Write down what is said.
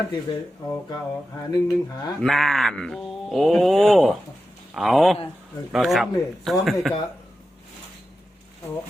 ที่ไปเอาก็เอา5115 นาน โอ้ เอา เนาะครับ สองนี่ก็เอา